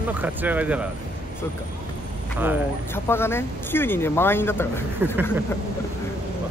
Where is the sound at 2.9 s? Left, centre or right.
Centre.